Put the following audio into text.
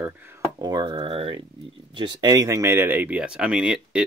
or just anything made out of ABS. I mean, it